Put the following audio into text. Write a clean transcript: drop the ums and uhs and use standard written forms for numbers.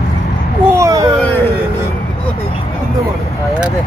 おい。あ、やべ。